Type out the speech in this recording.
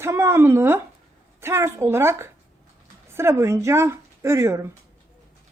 Tamamını ters olarak sıra boyunca örüyorum.